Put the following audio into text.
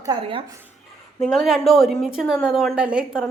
അറിയാം. നിങ്ങൾ രണ്ടും ഒരുമിച്ച് നിന്നതുകൊണ്ടല്ലേ ഇത്ര.